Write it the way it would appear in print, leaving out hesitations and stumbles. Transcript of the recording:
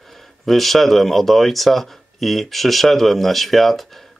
Wyszedłem od Ojca i przyszedłem na świat.